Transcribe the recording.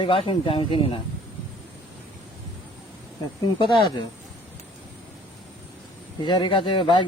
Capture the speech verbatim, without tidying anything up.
বাসনটা আমি চিনি না। তুমি কোথায় আছো? ফিশারির কাছে বাইক।